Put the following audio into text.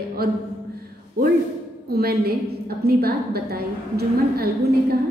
और old women ने अपनी बात बताई। जुम्मन अलगू ने कहा।